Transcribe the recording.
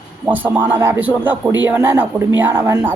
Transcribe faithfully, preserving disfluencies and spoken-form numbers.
மோசமானவன் அப்படி சொல்லும்போது கொடியவனை நான் கொடுமையானவன்.